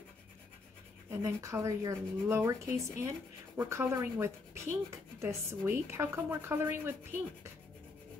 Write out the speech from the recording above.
And then color your lowercase n. We're coloring with pink this week. How come we're coloring with pink?